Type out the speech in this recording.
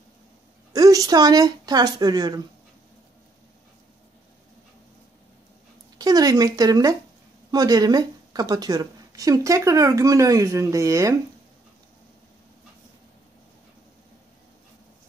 3 tane ters örüyorum. Kenar ilmeklerimle modelimi kapatıyorum. Şimdi tekrar örgümün ön yüzündeyim.